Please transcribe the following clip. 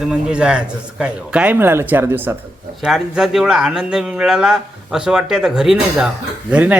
म्हणजे जायचंच काय हो. काय मिळालं 4 दिवसात? 4 दिवसात एवढा आनंद मिळाला, असं वाटतं आता घरी नाही जावं. घरी नाही.